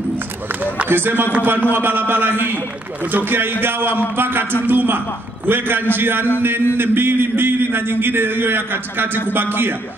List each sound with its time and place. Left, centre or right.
0.8 s a man's voice: right